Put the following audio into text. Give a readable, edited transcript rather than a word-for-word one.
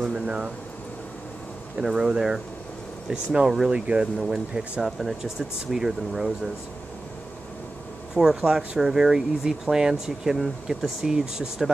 Them in a row there. They smell really good and the wind picks up, and it's sweeter than roses. 4 o'clocks are a very easy plant. You can get the seeds just about.